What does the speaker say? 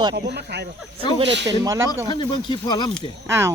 เขาบ่มาขายบ่ คือบ่ได้เป็นหมอลำก็ ท่านได้เบิ่งคลิปพ่อลำติ อ้าว